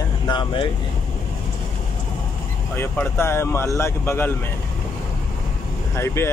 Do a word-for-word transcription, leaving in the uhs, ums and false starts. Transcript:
नाम है। और ये पड़ता है मोहल्ला के बगल में, हाईवे।